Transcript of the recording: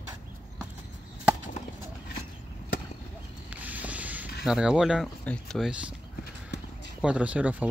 Larga bola, esto es 4-0 a favor.